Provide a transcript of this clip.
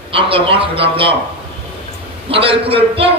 আমরা মাঠে নামলাম। মাদারীপুরের বহু।